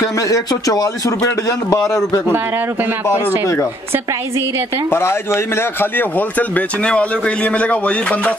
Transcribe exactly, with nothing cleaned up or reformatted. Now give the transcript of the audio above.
में एक सौ चौवालीस रुपए डजन, बारह रुपए बारह रुपए में आपको बारह रुपए का सर प्राइस यही रहता है। प्राइस वही मिलेगा, खाली होलसेल बेचने वालों के लिए मिलेगा, वही बंदा।